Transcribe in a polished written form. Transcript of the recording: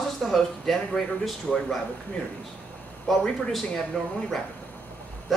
The host to denigrate or destroy rival communities while reproducing abnormally rapidly.